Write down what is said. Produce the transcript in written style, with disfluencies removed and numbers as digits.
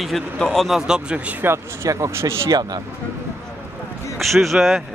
To o nas dobrze świadczyć jako chrześcijanach. Krzyże.